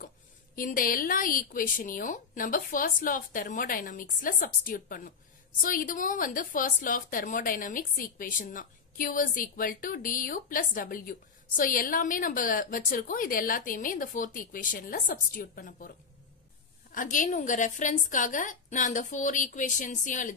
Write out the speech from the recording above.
இந்த எல்லா ஈக்குவேஷனையும் நம்ம first law of தெர்மோடைனமிக்ஸ்ல substitute பண்ணும். ஸோ இதுவும் வந்து first law of thermodynamics equation தான். Q is equal to dU plus W. So எல்லாமே நம்ம வச்சிருக்கோம். இது எல்லாத்தையுமே இந்த ஃபோர்த் ஈக்குவேஷன்ல சப்ஸ்டியூட் பண்ண போறோம். அகெயின் உங்க ரெஃபரன்ஸ்க்காக நான் அந்த ஃபோர் ஈக்குவேஷன்ஸையும் எழுதி.